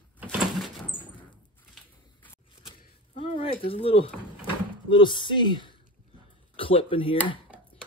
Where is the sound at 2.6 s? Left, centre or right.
Centre.